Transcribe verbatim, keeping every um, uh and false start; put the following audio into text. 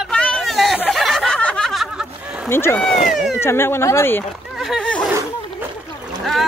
Mincho, échame agua en las rodillas.